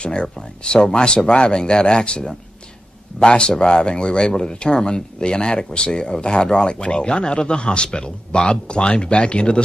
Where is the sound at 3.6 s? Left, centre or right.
Left.